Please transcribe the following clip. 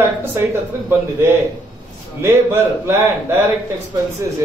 Site ಹತ್ರ ಬಂದಿದೆ. Labour, plant, direct expenses.